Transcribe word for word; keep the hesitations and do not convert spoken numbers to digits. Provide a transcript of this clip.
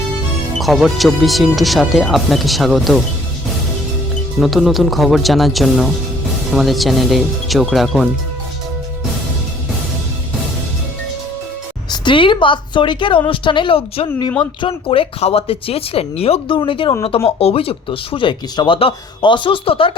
খবর চব্বিশ ইন্টুর সাথে আপনাকে স্বাগত। নতুন নতুন খবর জানার জন্য আমাদের চ্যানেলে চোখ রাখুন। স্ত্রীর বাৎসরিকের অনুষ্ঠানে লোকজন নিমন্ত্রণ করে খাওয়াতে চেয়েছিলেন নিয়োগ দুর্নীতির অন্যতম অভিযুক্ত সুজয় কৃষ্ণভদ্র। অসুস্থতার।